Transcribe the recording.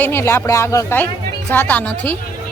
એટલે આપણે આગળ કાંઈ જાતા નથી.